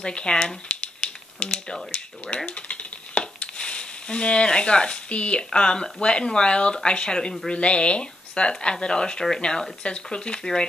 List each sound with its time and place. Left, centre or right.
0.0 s a woman's voice: left
0.7 s a sound: left
2.0 s a woman's voice: left